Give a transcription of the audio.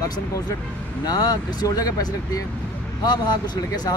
Pakistan consulate ना किसी और जगह पैसे लगते हैं। हाँ, वहाँ कुछ लड़के साहब।